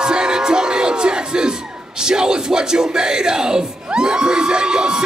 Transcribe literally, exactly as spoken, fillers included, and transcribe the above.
San Antonio, Texas, show us what you're made of. Represent yourself.